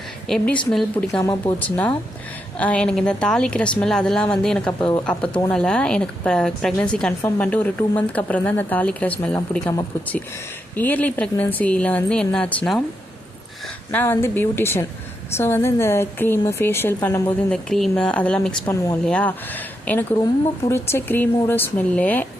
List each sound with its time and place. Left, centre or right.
0.3 s a woman's voice: centre
13.9 s a woman's voice: centre